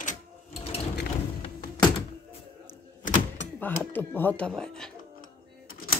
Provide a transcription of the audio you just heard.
बाहर तो बहुत हवा है।